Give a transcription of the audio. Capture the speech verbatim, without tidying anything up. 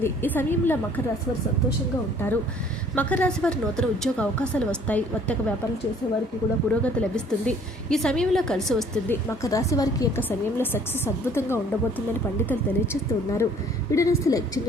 ఈ సమయంలో మకర రాశి వారు సంతోషంగా ఉంటారు. మకర రాశి వారి నూతన ఉద్యోగ అవకాశాలు వస్తాయి. వర్తక వ్యాపారాలు చేసేవారికి కూడా పురోగతి లభిస్తుంది. ఈ సమయంలో కలిసి వస్తుంది. మకర రాశి వారికి యొక్క సమయంలో సక్సెస్ అద్భుతంగా ఉండబోతుందని పండితులు తెలియజేస్తూ ఉన్నారు. వీడియో నచ్చితే లైక్ చేయండి.